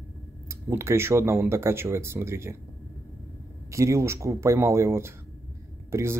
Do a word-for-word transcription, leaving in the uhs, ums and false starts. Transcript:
Утка еще одна вон докачивается, смотрите. Кириллушку поймал я вот. Призыв.